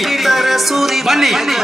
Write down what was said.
ಬನ್ನಿ.